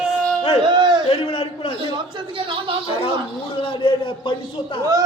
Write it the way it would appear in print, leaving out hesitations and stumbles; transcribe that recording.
ஏய், பெரியவனை அடிக்கக்கூடாது. வம்சத்துக்கே நான் தான் பெரியவன். மூடுடா டேய், டேய், பண்ணி சொத்தா.